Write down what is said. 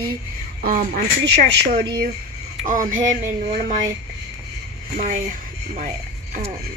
I'm pretty sure I showed you him in one of my.